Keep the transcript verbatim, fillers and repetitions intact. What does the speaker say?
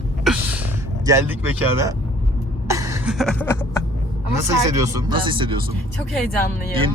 Geldik mekana. Nasıl hissediyorsun? Nasıl hissediyorsun? Çok heyecanlıyım.